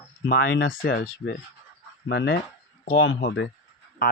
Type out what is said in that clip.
মাইনাসে আসবে, মানে কম হবে।